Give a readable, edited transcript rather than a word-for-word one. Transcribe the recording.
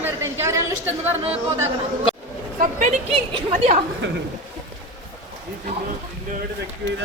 എനിക്ക് അവരാണല്ലോ ഇഷ്ടം എന്ന് പറഞ്ഞ് പോതാക്കണം. കപ്പെനിക്ക് മതിയാ.